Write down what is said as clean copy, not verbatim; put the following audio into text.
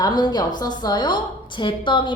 남은 게 없었어요. 잿더미.